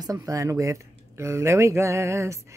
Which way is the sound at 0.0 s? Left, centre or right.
Right.